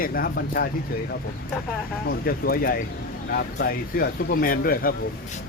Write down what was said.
นะครับบัญชาเฉยๆครับผม โน่นเจ้าสัวใหญ่นะครับใส่เสื้อซูเปอร์แมนด้วยครับผม